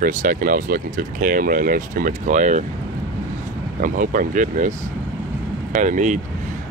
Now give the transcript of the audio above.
For a second, I was looking through the camera and there's too much glare. I hope I'm getting this. Kind of neat.